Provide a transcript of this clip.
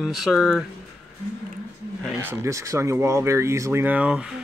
Sir. Hang some discs on your wall very easily now.